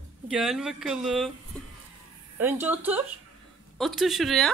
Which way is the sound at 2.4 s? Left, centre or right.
Centre.